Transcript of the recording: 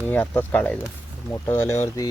आत्ताच काढायचं, मोठं झाल्यावरती.